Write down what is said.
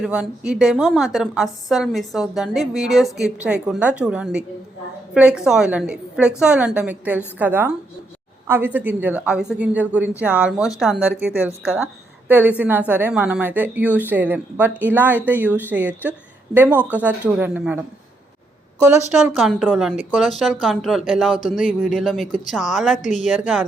One ఈ demo మాత్రం అస్సలు మిస్ అవద్దండి, వీడియో స్కిప్ చేయకుండా చూడండి. ఫ్లెక్స్ ఆయిల్ అండి. ఫ్లెక్స్ ఆయిల్ అంటే మీకు తెలుసు కదా, అవిసె గింజలు. అవిసె గింజల గురించి ఆల్మోస్ట్ అందరికీ తెలుసు కదా. తెలిసినా సరే మనమైతే యూజ్ చేయలేం, బట్ ఇలా అయితే యూజ్ చేయొచ్చు. డెమో ఒక్కసారి చూడండి madam. Cholesterol control అండి. కొలెస్ట్రాల్ కంట్రోల్ ఎలా అవుతుందో ఈ వీడియోలో మీకు చాలా క్లియర్గా.